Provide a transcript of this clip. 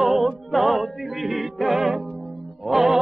За зимите.